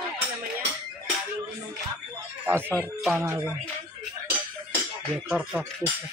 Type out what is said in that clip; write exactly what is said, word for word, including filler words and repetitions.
Pasar Tanah Abang, Jakarta Pusat.